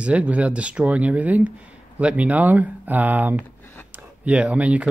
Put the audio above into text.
without destroying everything, let me know. Yeah, I mean, you could